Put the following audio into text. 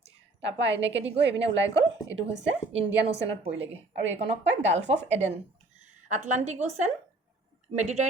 তাৰপৰা এনেকৈ দি গৈ এইপিনে ওলাই গ'ল। এইটো হৈছে ইণ্ডিয়ান অ'চেনত পৰিলেগৈ আৰু এইকণক কয় Gulf of Aden. Atlantic Ocean, Mediterranean.